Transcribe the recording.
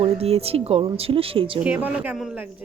করে দিয়েছি, গরম ছিল সেই জন্য। খেয়ে বলো কেমন লাগছে।